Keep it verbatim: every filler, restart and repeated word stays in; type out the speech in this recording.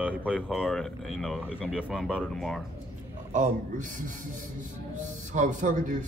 Uh, he plays hard, and, you know, it's gonna be a fun battle tomorrow. Um, I was talking to